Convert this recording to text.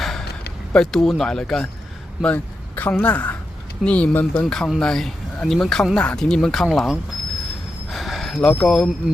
ไปดูหน่อยละกัน มันข้างหน้า นี่มันเป็นข้างในอันนี้มันข้างหน้าที่นี่มันข้างหลัง แล้วก็